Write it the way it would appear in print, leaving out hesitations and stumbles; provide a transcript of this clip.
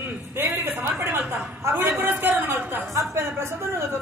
ದೇವರಿಗೆ ಸಮರ್ಪಣೆ ಮಲ್ತ, ಪೂಜೆ ಪುರಸ್ಕಾರ ಮಲ್ತ. ಅಪ್ಪನ ಪ್ರಸಾದನು.